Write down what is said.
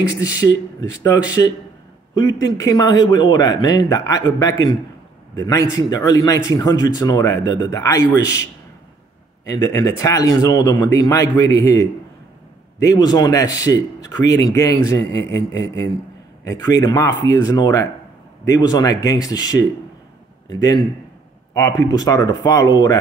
Gangster shit, this thug shit. Who you think came out here with all that, man? Back in the early 1900s and all that, the Irish and the Italians and all them, when they migrated here, they was on that shit, creating gangs and creating mafias and all that. They was on that gangster shit. And then our people started to follow all that.